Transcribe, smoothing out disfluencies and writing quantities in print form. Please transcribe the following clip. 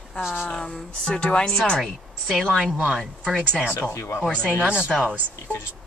So do I need Sorry, say line 1, for example, or say none of those. You could just